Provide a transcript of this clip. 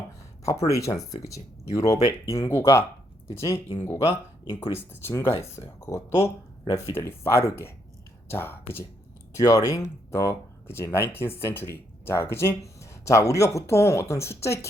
Populations, 그지? 유럽의 인구가, 그지? 인구가 increased, 증가했어요. 그것도 rapidly, 빠르게. 자, 그지? During the, 그지? 19th century. 자, 그지? 자, 우리가 보통 어떤 숫자의